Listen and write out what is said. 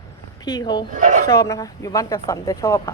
พี่เขาชอบนะคะ อยู่บ้านจัดสรรแต่ชอบค่ะ